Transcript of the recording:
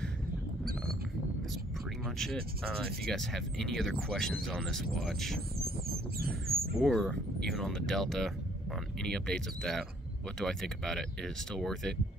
That's pretty much it. If you guys have any other questions on this watch, or even on the Delta, on any updates of that, what do I think about it? Is it still worth it?